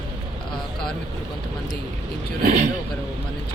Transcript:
కార్మికులు కొంతమంది ఇంజ్యూర్ అయ్యారు, ఒకరు మరణించడం.